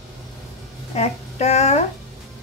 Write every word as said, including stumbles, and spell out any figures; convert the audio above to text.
একটা।